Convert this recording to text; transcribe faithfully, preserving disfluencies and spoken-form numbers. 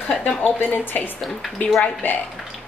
Cut them open and taste them. Be right back.